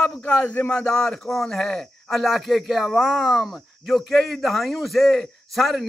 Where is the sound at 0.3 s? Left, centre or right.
Left.